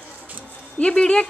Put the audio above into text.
ये वीडियो।